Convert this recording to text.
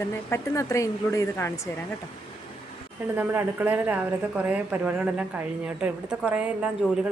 തന്നെ പറ്റുന്നത്ര ഇൻക്ലൂഡ് ചെയ്ത് കാണിച്ചു തരാം കേട്ടോ. പിന്നെ നമ്മുടെ അടുക്കളയിലെ രാവിലത്തെ കുറേ പരിപാടികളെല്ലാം കഴിഞ്ഞു കേട്ടോ. ഇവിടുത്തെ കുറേ എല്ലാം ജോലികൾ.